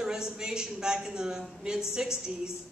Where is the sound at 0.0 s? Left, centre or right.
Centre.